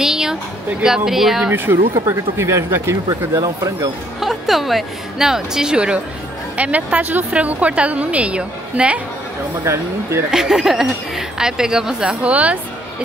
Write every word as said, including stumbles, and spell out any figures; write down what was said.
Peguei Gabriel. Um hambúrguer michuruca porque eu tô com inveja da Kimi, porque o dela é um frangão. Olha o tamanho. Não, te juro. É metade do frango cortado no meio, né? É uma galinha inteira, cara. Aí pegamos arroz.